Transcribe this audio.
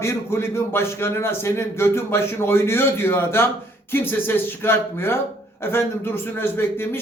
Bir kulübün başkanına senin götün başın oynuyor diyor adam. Kimse ses çıkartmıyor. Efendim Dursun Özbek demiş.